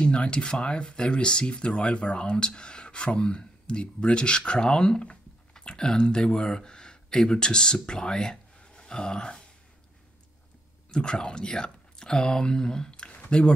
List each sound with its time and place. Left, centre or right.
0.0 s speech: left
10.9 s speech: centre